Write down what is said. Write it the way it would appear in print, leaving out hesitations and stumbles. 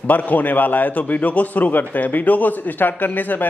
Work होने वाला है। तो वीडियो को शुरू करते हैं। वीडियो को स्टार्ट करने से पहले